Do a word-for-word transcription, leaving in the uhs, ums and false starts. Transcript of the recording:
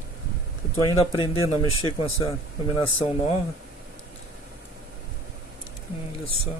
Eu tô ainda aprendendo a mexer com essa iluminação nova. Olha só.